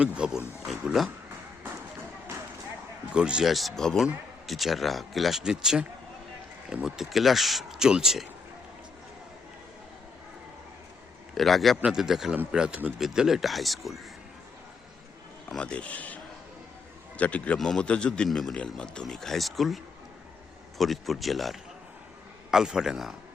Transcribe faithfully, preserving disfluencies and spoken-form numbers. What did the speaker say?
ভবন এগুলা গর্জিয়াস ভবন। টিচাররা ক্লাস নিচ্ছে, এর মধ্যে ক্লাস চলছে। এর আগে আপনাদের দেখালাম প্রাথমিক বিদ্যালয়, এটা হাই স্কুল, আমাদের জাটিগ্রাম মমতাজউদ্দিন মেমোরিয়াল মাধ্যমিক হাই স্কুল, ফরিদপুর জেলার আলফাডাঙ্গা।